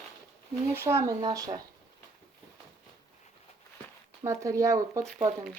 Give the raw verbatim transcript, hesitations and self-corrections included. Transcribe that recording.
Mieszamy nasze materiały pod spodem.